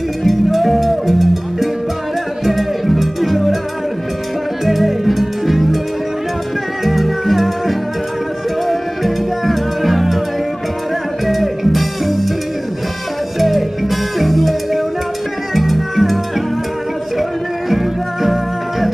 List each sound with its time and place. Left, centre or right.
0.2 s music: centre
4.6 s music: centre
6.8 s music: centre
11.2 s music: centre
13.4 s music: centre
18.2 s music: centre